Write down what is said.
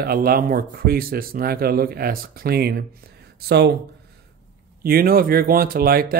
A lot more creases, not gonna look as clean. So, you know, if you're going to like that.